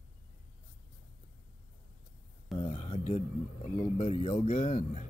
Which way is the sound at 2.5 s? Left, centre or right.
Centre.